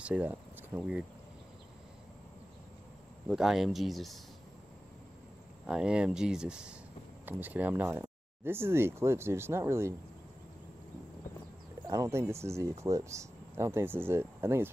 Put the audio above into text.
Say that. It's kind of weird. Look, I am Jesus. I am Jesus. I'm just kidding. I'm not. This is the eclipse, dude. It's not really... I don't think this is the eclipse. I don't think this is it. I think it's